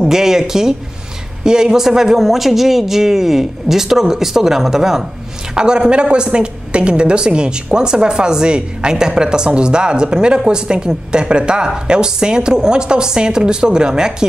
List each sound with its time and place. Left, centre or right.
0.0 s a man's voice: centre